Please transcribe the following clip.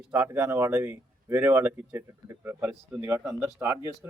Start కాని వాళ్ళవి వేరే వాళ్ళకి ఇచ్చేటటువంటి పరిస్థితి ఉంది కాబట్టి అందరు స్టార్ట్ చేసుకుని.